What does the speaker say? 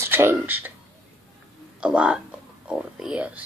Changed a lot over the years.